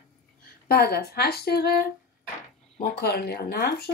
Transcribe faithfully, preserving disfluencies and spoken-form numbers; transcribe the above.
بعد از هشت دقیقه ماکارونی ها نرم شد.